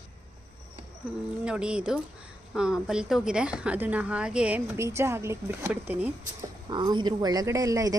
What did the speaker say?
ನೋಡಿ, ಇದು ಬಲ್ತೋಗಿದೆ. ಅದನ್ನು ಹಾಗೆ ಬೀಜ ಆಗ್ಲಿಕ್ಕೆ ಬಿಟ್ಬಿಡ್ತೀನಿ. ಇದ್ರ ಒಳಗಡೆ ಎಲ್ಲ ಇದೆ.